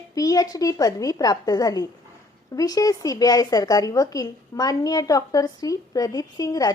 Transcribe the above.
PhD पदवी प्राप्त झाली. विशेष CBI सरकारी वकील माननीय डॉक्टर श्री प्रदीप सिंग.